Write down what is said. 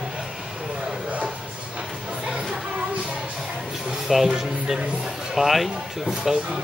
2005, 2000.